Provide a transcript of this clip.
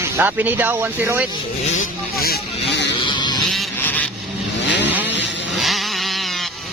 La Pineda 108.